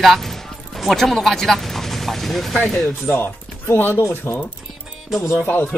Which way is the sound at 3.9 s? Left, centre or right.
Left.